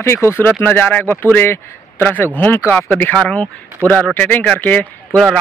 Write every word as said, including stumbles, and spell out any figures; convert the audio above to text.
काफ़ी खूबसूरत नज़ारा, एक बार पूरे तरह से घूम कर आपको दिखा रहा हूँ, पूरा रोटेटिंग करके पूरा।